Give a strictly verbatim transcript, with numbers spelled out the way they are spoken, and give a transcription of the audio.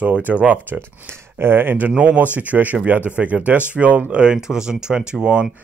So it erupted. Uh, in the normal situation, we had the Fagradalsfjall uh, in two thousand twenty-one.